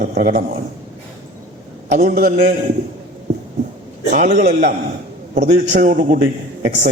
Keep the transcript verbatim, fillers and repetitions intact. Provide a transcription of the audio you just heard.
പ്രകടമാണ്. അതുകൊണ്ട് തന്നെ ആളുകളെല്ലാം പ്രതീക്ഷയോടുകൂടി എക്സൈ.